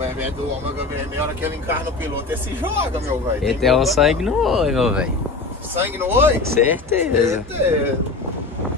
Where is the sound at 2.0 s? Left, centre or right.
Centre.